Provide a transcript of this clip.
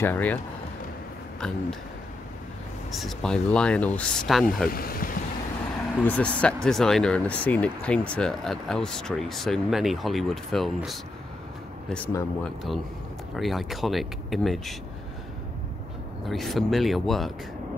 Area, and this is by Lionel Stanhope, who was a set designer and a scenic painter at Elstree. So many Hollywood films this man worked on. Very iconic image, very familiar work.